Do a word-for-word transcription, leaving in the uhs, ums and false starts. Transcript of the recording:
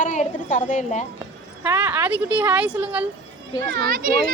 எடுத்துட்டு தரதே இல்லை. ஹா ஆதிக்குட்டி, ஹாய் சொல்லுங்கள்.